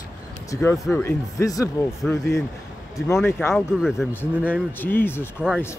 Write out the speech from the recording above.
to go through, invisible through the demonic algorithms in the name of Jesus Christ.